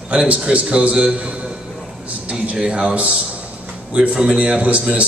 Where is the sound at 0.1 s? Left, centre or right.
Right.